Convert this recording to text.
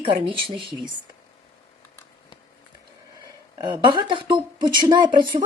Кармічний хвіст. Багато хто починає працювати.